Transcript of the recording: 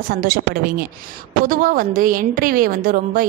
சந்தோஷப்படுவீங்க. பொதுவாக வந்து என்ட்ரிவே வந்து ரொம்ப